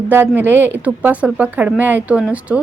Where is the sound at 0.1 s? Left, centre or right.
Right.